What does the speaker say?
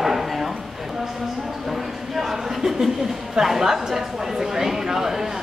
Now. But I loved it. It's a great color.